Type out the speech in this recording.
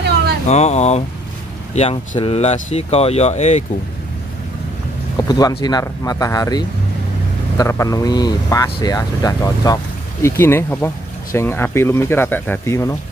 Oh. Yang jelas sih koyoke iku kebutuhan sinar matahari terpenuhi pas ya, sudah cocok. Iki nih apa sing aphyllum iki ra tek dadi ngono.